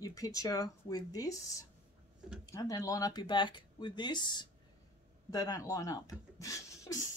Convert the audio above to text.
Your picture with this and then line up your back with this. They don't line up.